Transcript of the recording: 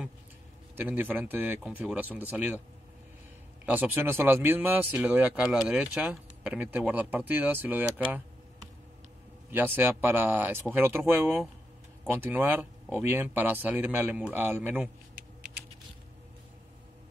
Tienen diferente configuración de salida. Las opciones son las mismas. Si le doy acá a la derecha, permite guardar partidas. Si le doy acá, ya sea para escoger otro juego, continuar o bien para salirme al menú.